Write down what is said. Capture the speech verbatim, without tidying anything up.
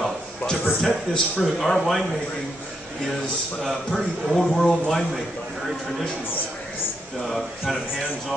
To protect this fruit, our winemaking is uh, pretty old world winemaking, very traditional, uh, kind of hands-on.